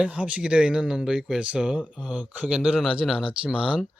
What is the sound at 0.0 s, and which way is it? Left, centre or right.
Speech, right.